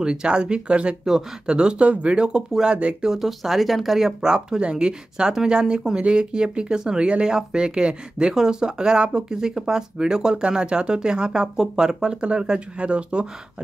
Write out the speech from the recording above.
Recharge भी कर सकते हो। तो दोस्तों वीडियो को पूरा देखते हो तो सारी जानकारी आप प्राप्त हो जाएंगी, साथ में जानने को मिलेगा कि ये एप्लीकेशन रियल है या फेक है। देखो दोस्तों, अगर आप लोग किसी के पास वीडियो कॉल करना चाहते हो तो यहाँ पे आपको पर्पल कलर का जो है दोस्तों।